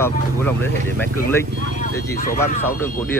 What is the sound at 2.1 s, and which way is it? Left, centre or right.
Speech, left.